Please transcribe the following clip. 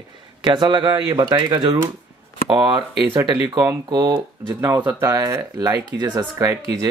कैसा लगा ये बताइएगा ज़रूर, और एसर टेलीकॉम को जितना हो सकता है लाइक कीजिए, सब्सक्राइब कीजिए।